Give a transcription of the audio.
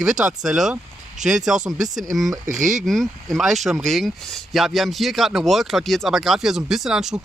Gewitterzelle. Stehen jetzt ja auch so ein bisschen im Regen, im Eisschirmregen. Ja, wir haben hier gerade eine Wallcloud, die jetzt aber gerade wieder so ein bisschen an Struktur